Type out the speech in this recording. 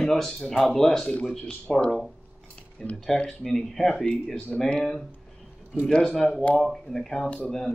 Notice he said, how blessed, which is plural in the text, meaning happy, is the man who does not walk in the counsel of the